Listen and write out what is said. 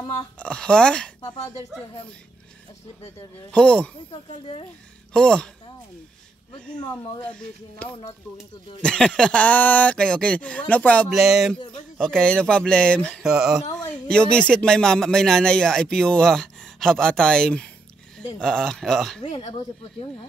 Mama, Ha? Papa, there's still him asleep later there. Who? Who's Kalkal there? Who? Time. But the mama, we are busy now, not going to the. Okay. No problem. Okay, no problem. Oo. You visit my mama, my nanay if you have a time. Then, Oo. When about to put yun, huh?